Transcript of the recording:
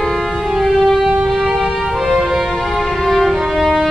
(no speech)